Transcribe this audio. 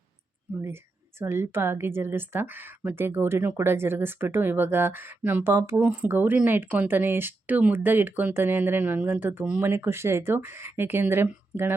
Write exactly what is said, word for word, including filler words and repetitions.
ನೋಡಿ, ಸ್ವಲ್ಪ ಹಾಗೆ ಜರುಗಿಸ್ತಾ ಮತ್ತು ಗೌರಿನೂ ಕೂಡ ಜರುಗಿಸ್ಬಿಟ್ಟು ಇವಾಗ ನಮ್ಮ ಪಾಪು ಗೌರಿನ ಇಟ್ಕೊತಾನೆ. ಎಷ್ಟು ಮುದ್ದಾಗಿ ಇಟ್ಕೊತಾನೆ ಅಂದರೆ ನನಗಂತೂ ತುಂಬಾ ಖುಷಿ ಆಯಿತು. ಏಕೆಂದರೆ ಗಣ.